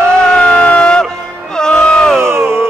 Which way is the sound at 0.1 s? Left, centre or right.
Centre.